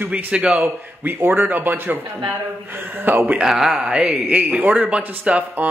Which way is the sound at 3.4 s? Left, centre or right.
Centre.